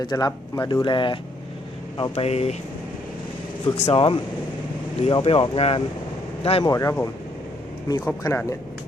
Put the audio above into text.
จะรับมาดูแล เอาไป ฝึกซ้อม หรือเอาไปออกงาน ได้หมดครับผม มีครบขนาดเนี้ย